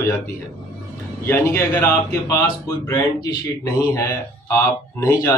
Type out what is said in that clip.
जाती है। यानी कि अगर आपके पास कोई ब्रांड की शीट नहीं है, आप नहीं जानते।